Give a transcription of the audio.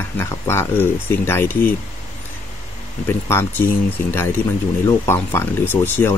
นะครับว่าสิ่งใดที่ มันเป็นความจริงสิ่งใดที่มันอยู่ในโลกความฝันหรือโซเชียล